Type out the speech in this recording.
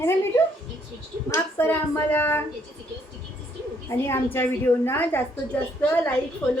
है ना मिठू? माफ करा आम्हाला आणि आमच्या व्हिडिओना जास्तीत जास्त लाईक, फॉलो.